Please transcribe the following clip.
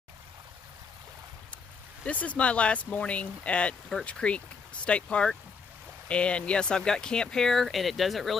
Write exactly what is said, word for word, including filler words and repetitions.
This is my last morning at Birch Creek State Park, and yes, I've got camp hair and it doesn't really